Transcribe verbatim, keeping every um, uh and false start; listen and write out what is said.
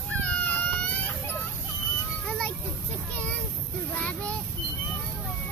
I like the chickens, the rabbit.